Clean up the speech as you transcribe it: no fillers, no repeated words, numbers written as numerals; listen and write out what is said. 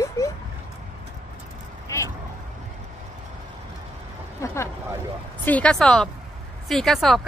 สี่กระสอบ สี่กระสอบ